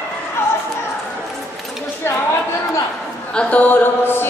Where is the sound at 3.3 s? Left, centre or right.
Left.